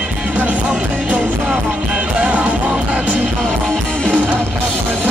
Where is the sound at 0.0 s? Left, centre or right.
Right.